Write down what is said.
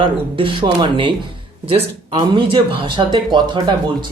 উদ্দেশ্য আমার নেই। জাস্ট আমি যে ভাষাতে কথাটা বলছি।